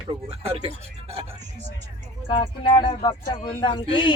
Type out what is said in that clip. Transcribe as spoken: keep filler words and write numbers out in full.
Prabhu. Hare Krishna. Kakinada Bhakta బృందంకి.